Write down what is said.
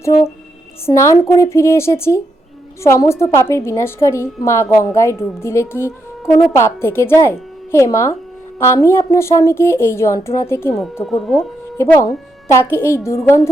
স্নান করে ফিরে এসেছি। সমস্ত পাপের বিনাশকারী মা গঙ্গায় ডুব দিলে কি কোনো পাপ থেকে যায়? হে মা, আমি আপনার স্বামীকে এই যন্ত্রণা থেকে মুক্ত করব এবং তাকে এই দুর্গন্ধ।